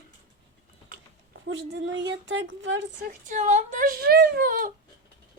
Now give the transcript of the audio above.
Kurde, no ja tak bardzo chciałam na żywo.